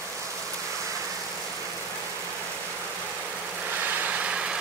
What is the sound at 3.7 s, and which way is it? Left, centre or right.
Vehicle, right.